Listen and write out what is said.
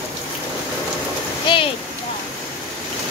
Ei.